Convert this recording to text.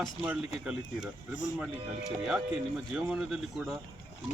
Pass ಮಾಡಲಿಕ್ಕೆ ಕಲಿತೀರಾ, dribble ಮಾಡಲಿಕ್ಕೆ ಕಲಿತೀರಾ. ಯಾಕೆ ನಿಮ್ಮ ಜೀವಮಾನದಲ್ಲಿ ಕೂಡ.